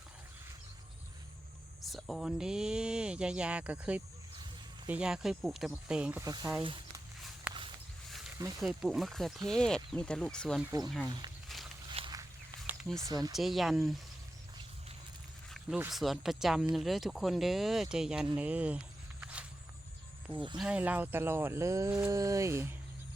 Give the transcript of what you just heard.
สะออนเด้ยายาก็เคย ยายาเคยปลูกแต่บักแตงกับตะไคร้ ไม่เคยปลูกมะเขือเทศ มีแต่ลูกสวนปลูกให้ นี่สวนเจยัน ลูกสวนประจำนะเด้อทุกคนเด้อเจยันเด้อ ปลูกให้เราตลอดเลย